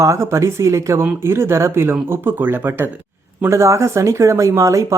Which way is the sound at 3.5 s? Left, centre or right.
Right.